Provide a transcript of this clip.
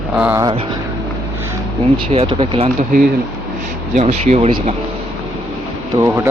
আর পৌঁছে এতটা ক্লান্ত হয়ে গেছিলাম যে আমরা শুয়ে পড়েছিলাম। তো হঠাৎ।